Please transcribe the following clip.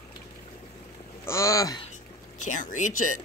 Ugh, can't reach it.